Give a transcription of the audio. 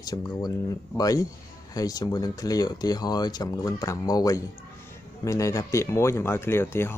ចំនួន3ហើយជាមួយនឹងឃ្លាឧទាហរណ៍ចំនួន6មានន័យថាពាក្យមួយខ្ញុំឲ្យឃ្លាឧទាហរណ៍។